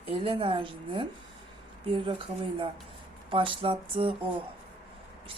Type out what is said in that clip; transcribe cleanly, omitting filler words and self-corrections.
Eril enerjinin bir rakamıyla başlattığı o işte.